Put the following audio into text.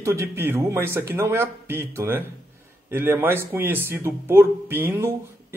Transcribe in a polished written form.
De peru, mas isso aqui não é apito, né? Ele é mais conhecido por pino.